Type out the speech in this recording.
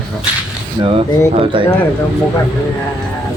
No? Eh, kung Tay. na, ito bukas.